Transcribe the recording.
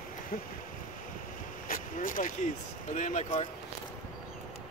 Where's my keys? Are they in my car?